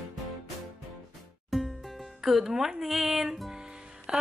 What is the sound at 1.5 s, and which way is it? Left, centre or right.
Music, centre.